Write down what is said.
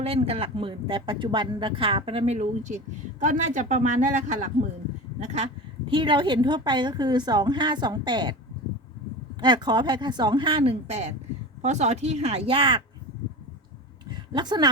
เล่นกันหลักหมื่น แต่ปัจจุบันราคาป้าไม่รู้จริงๆก็น่าจะประมาณนั่นแหละค่ะหลักหมื่นนะคะ ที่เราเห็นทั่วไปก็คือ2528ขออภัยค่ะ2518พศที่หายาก ลักษณะ